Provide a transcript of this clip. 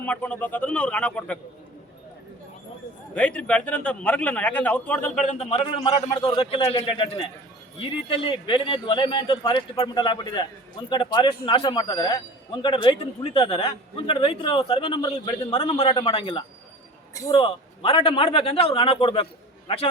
ಮಾಡ್ಕೊಂಡು ಹೋಗ್ಬೇಕಾದ್ರೂ ಅವ್ರಿಗೆ ಹಣ ಕೊಡಬೇಕು. ರೈತರು ಬೆಳೆದಿರೋಂಥ ಮರಗಳನ್ನ, ಯಾಕಂದ್ರೆ ಅವ್ರ ತೋಟದಲ್ಲಿ ಬೆಳೆದಂಥ ಮರಗಳನ್ನ ಮಾರಾಟ ಮಾಡ್ಕೊ ಅವ್ರಿಗೆ ಹಕ್ಕಿಲ್ಲ ಅಂತ ಹೇಳ್ತೀನಿ. ಈ ರೀತಿಯಲ್ಲಿ ಬೇಲಿನ ಒಲೆ ಮೇ ಅಂತ ಫಾರೆಸ್ಟ್ ಡಿಪಾರ್ಟ್ಮೆಂಟ್ ಅಲ್ಲಿ ಆಗ್ಬಿಟ್ಟಿದೆ. ಒಂದ್ ಕಡೆ ಫಾರೆಸ್ಟ್ ನಾಶ ಮಾಡ್ತಾ ಇದಾರೆ, ಒಂದ್ ಕಡೆ ರೈತನ ತುಳಿತಾ ಇದಾರೆ, ಒಂದ್ ಕಡೆ ರೈತರು ಸರ್ವೆ ನಂಬರ್ ಬೆಳೆದ ಮರನ ಮಾರಾಟ ಮಾಡಂಗಿಲ್ಲ. ಇವರು ಮಾರಾಟ ಮಾಡ್ಬೇಕಂದ್ರೆ ಅವ್ರಿಗೆ ಹಣ ಕೊಡಬೇಕು. ಲಕ್ಷ.